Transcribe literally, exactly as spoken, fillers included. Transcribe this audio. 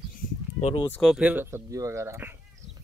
और उसको फिर सब्जी वगैरह।